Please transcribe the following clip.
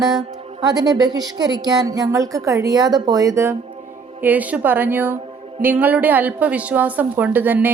അതിനെ ബഹിഷ്കരിക്കാൻ ഞങ്ങൾക്ക് കഴിയാതെ പോയത്. യേശു പറഞ്ഞു, നിങ്ങളുടെ അല്പവിശ്വാസം കൊണ്ട് തന്നെ.